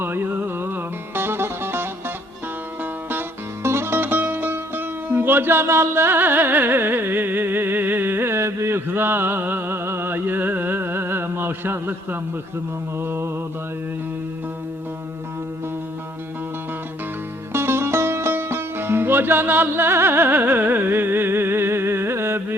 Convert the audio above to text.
Kocan alle büyük dayım, avşarlıktan bıktım olayım. Kocan alle.